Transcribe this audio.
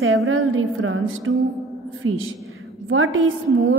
Several reference to fish. What is more